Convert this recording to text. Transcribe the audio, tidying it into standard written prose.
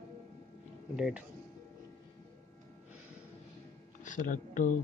Date. Select.